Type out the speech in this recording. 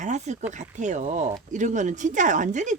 많았을 것 같아요. 이런 거는 진짜 완전히.